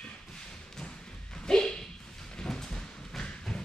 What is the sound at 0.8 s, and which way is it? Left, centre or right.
Thump, centre.